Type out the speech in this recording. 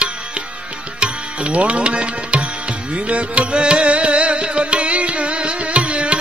વણને વિવેક રે કરીને.